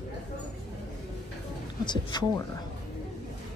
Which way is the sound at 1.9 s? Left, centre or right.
Centre.